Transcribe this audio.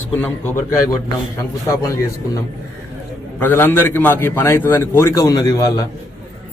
చేసుకున్నాం, కొబ్బరికాయ కొట్టినాం, శంకుస్థాపన చేసుకున్నాం. ప్రజలందరికీ మాకు ఈ పని అవుతుందని కోరిక ఉన్నది. వాళ్ళ.